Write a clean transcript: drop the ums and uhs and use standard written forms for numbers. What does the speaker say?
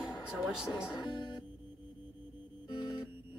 So watch this.